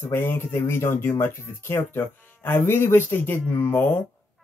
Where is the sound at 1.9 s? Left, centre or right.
Left.